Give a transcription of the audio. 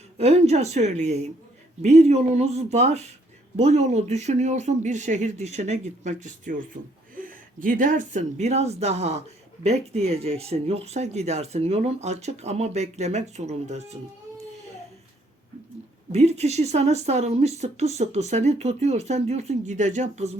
Önce söyleyeyim. Bir yolunuz var. Bu yolu düşünüyorsun, bir şehir dışına gitmek istiyorsun. Gidersin, biraz daha bekleyeceksin. Yoksa gidersin. Yolun açık ama beklemek zorundasın. Bir kişi sana sarılmış sıkı sıkı seni tutuyor. Sen diyorsun gideceğim kız.